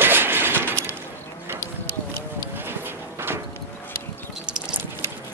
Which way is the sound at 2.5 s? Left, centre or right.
Right.